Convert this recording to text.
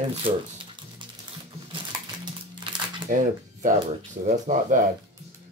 Inserts and fabric, so that's not bad.